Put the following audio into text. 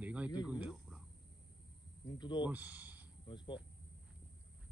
意外といくんだよ、ほら。本当だ。よし。ナイスパ。